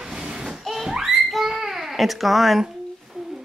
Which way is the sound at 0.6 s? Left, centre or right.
Centre.